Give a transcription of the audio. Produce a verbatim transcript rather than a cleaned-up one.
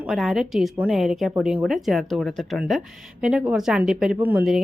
ഒരു അര ടീസ്പൂൺ ഏലക്കാപ്പൊടിയും കൂടെ ചേർത്ത് കൊടുത്തിട്ടുണ്ട്. പിന്നെ കുറച്ച് അണ്ടിപ്പരിപ്പും മുന്തിരിങ്ങ.